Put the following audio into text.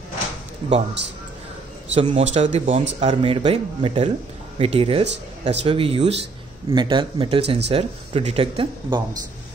Bombs. So most of the bombs are made by metal materials. That's why we use metal sensor to detect the bombs.